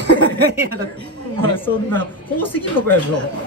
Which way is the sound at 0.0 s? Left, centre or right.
Right.